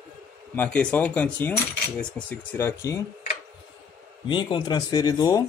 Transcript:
Marquei só o cantinho, deixa eu ver se consigo tirar aqui. Vim com o transferidor.